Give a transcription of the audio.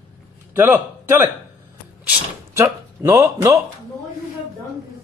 चलो चले चल, no no. No, you have done this.